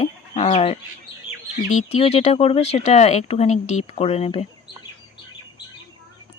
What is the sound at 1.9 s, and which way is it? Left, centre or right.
Speech, left.